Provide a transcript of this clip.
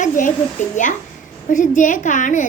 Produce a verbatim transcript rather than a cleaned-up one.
J കിട്ടില്ല, പക്ഷെ J കാണുക.